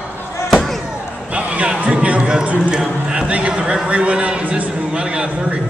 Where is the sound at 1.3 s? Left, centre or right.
Right.